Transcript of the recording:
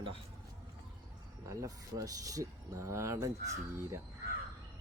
നല്ല ഫ്രഷ് നാടൻ ചീര.